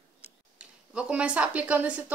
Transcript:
Vou começar aplicando esse tom.